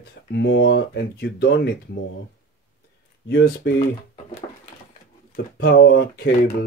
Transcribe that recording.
More, and you don't need more. USB, the power cable.